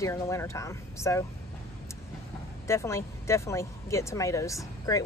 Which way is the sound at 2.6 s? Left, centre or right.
Centre.